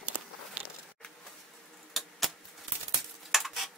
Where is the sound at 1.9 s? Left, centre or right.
Centre.